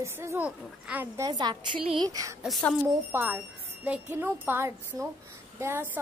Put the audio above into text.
This is, and there's actually some more parts, like, you know, parts, no, there are some.